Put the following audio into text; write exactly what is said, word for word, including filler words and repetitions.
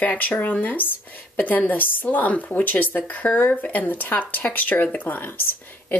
Manufacturer on this, but then the slump, which is the curve and the top texture of the glass, is